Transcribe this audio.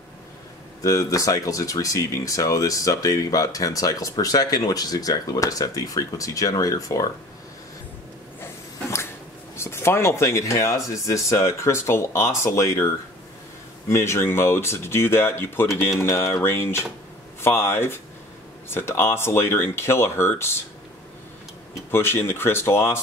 the cycles it's receiving. So this is updating about 10 cycles per second, which is exactly what I set the frequency generator for. So the final thing it has is this crystal oscillator measuring mode. So to do that, you put it in range 5, set the oscillator in kilohertz. You push in the crystal